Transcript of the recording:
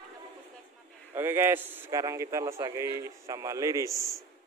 Oke guys, sekarang kita lagi sama ladies.